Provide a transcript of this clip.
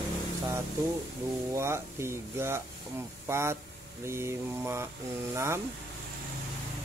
1, 2, 3, 4, 5, 6.